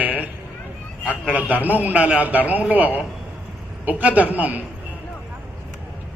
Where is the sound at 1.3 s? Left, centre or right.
Right.